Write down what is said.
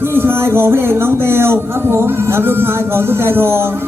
พี่ชายของพระเอกน้องเบล ครับผม และลูกชายของตุ๊กแกทอง